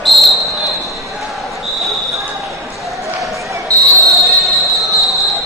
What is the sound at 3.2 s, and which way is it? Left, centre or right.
Basketball bounce, right.